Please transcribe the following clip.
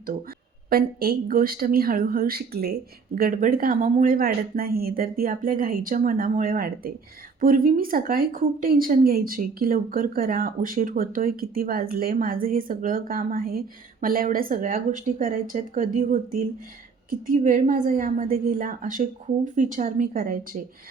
पण एक गोष्ट मी हळूहळू शिकले, गडबड कामामुळे वाढत नाही, तर ती आपल्या घाईच्या मनामुळे वाढते. पूर्वी मी सकाळी खूप टेन्शन घ्यायचे की लवकर करा, उशीर होतोय, किती वाजले, माझं हे सगळं काम आहे, मला एवढ्या सगळ्या गोष्टी करायच्या आहेत, कधी होतील, किती वेळ माझा यामध्ये गेला, असे खूप विचार मी करायचे.